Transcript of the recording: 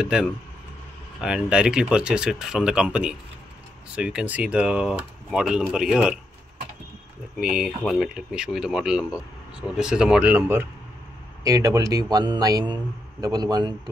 With them and directly purchase it from the company. So you can see the model number here. Let me 1 minute, let me show you the model number. So this is the model number ADD19112.